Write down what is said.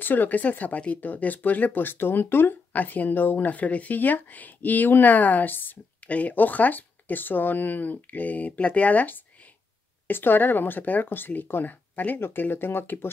Hecho lo que es el zapatito. Después le he puesto un tul haciendo una florecilla y unas hojas que son plateadas. Esto ahora lo vamos a pegar con silicona, ¿vale? Lo que lo tengo aquí puesto.